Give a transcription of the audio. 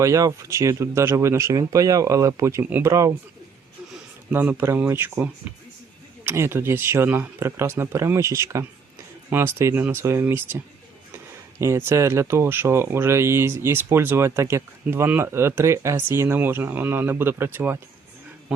Паяв, чи тут навіть видно, що він паяв, але потім убрав дану перемичку. І тут є ще одна прекрасна перемичечка. Вона стоїть не на своєму місці. І це для того, що вже її використовувати так, як 3S її не можна, вона не буде працювати.